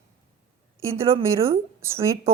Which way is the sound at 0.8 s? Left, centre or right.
Centre.